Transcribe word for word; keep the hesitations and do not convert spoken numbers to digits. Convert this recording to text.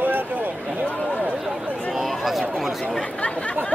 おー、端っこまですごい。